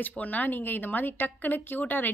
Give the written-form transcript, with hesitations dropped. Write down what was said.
போனால் நீங்கள் இந்த மாதிரி டக்குன்னு க்யூட்டாக.